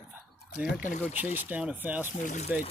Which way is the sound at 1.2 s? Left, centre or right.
Right.